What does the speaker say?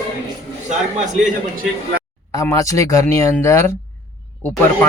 Shark માછલી છે પણ છેક. આ માછલી ઘરની અંદર ઉપર.